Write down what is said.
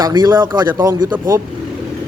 จากนี้แล้วก็จะต้องยุทธภพ